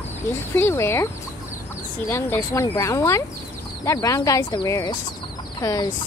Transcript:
These are pretty rare. See them? There's one brown one. That brown guy's the rarest because